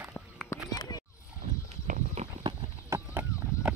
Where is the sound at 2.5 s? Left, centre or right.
Right.